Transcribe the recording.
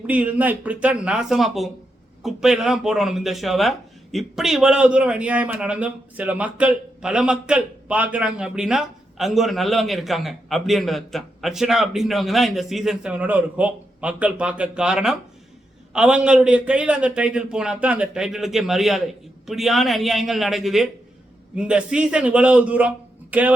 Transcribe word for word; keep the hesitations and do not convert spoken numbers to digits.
இப்படி இருந்தால் இப்படித்தான் நாசமாக போகும். குப்பையில தான் போடணும் இந்த ஷோவை. இப்படி இவ்வளவு தூரம் அநியாயமாக நடந்தும் சில மக்கள், பல மக்கள் பார்க்குறாங்க அப்படின்னா அங்கே ஒரு நல்லவங்க இருக்காங்க அப்படின்றதான். அர்ச்சனா அப்படின்றவங்க தான் இந்த சீசன் செவனோட ஒரு ஹோப். மக்கள் பார்க்க காரணம் அவங்களுடைய கையில் அந்த டைட்டில் போனால் தான் அந்த டைட்டிலுக்கே மரியாதை. இப்படியான அநியாயங்கள் நடக்குது. இந்த சீசன் இவ்வளவு தூரம் கேவ.